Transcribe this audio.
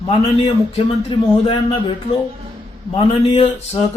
माननीय मुख्यमंत्री महोदयांना भेटलो, माननीय सहकार.